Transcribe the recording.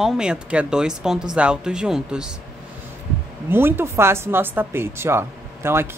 Aumento, que é 2 pontos altos juntos. Muito fácil o nosso tapete, ó. Então, aqui.